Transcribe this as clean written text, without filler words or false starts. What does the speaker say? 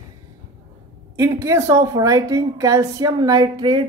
In case of writing calcium nitrate